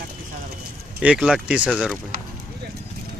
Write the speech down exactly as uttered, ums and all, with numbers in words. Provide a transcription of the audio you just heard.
एक लाख तीस हजार रुपये.